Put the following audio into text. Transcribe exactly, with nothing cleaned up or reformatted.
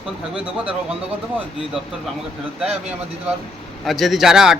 এখন থাকবে দেবো, তারপর বন্ধ করে দেবো। যদি দপ্তর আমাকে ফেরত দেয়, আমি আমার দিতে পারবো। আর যদি যারা।